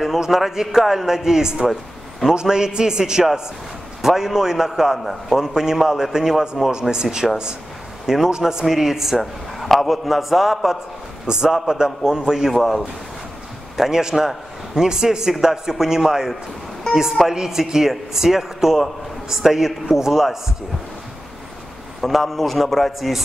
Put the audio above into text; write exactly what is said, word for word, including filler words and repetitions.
Нужно радикально действовать. Нужно идти сейчас войной на хана. Он понимал, это невозможно сейчас. И нужно смириться. А вот на Запад, с Западом он воевал. Конечно, не все всегда все понимают из политики тех, кто стоит у власти. Но нам нужно, братья и